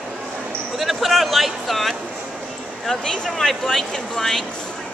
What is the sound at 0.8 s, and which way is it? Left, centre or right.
Speech, centre.